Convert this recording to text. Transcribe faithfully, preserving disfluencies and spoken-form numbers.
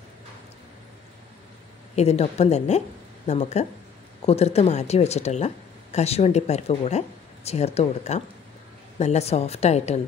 ഇതിന്റെ ഒപ്പം തന്നെ നമുക്ക് കുതിർത്ത് മാറ്റി വെച്ചിട്ടുള്ള കശുവണ്ടി പരിപ്പ് കൂടെ ചേർത്ത് കൊടുക്കാം. നല്ല സോഫ്റ്റായിട്ടുണ്ട്.